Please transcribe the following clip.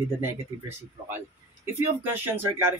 With the negative reciprocal. If you have questions or clarifications,